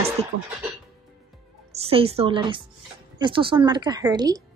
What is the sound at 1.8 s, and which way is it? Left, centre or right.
A woman's voice, right.